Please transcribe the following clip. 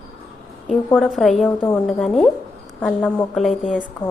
ఇవి కూడా ఫ్రై అవుతూ ఉండగానే అల్లం ముక్కలు అయితే వేసుకోవాలి.